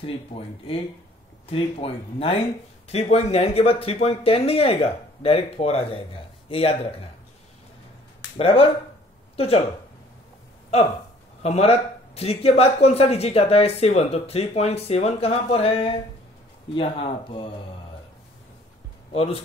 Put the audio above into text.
3.8, 3.9, 3.9 के बाद 3.10 नहीं आएगा, डायरेक्ट 4 आ जाएगा, ये याद रखना, बराबर। तो चलो अब हमारा 3 के बाद कौन सा डिजिट आता है? 7। तो 3.7 कहां पर है? यहां पर। और उस